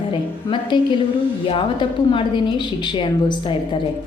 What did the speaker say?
ಮತ್ತೆ ಕೆಲವರು ಯಾವ ತಪ್ಪು ಮಾಡದೇನೆ ಶಿಕ್ಷೆ ಅನುಭವಿಸ್ತಾ ಇರ್ತಾರೆ.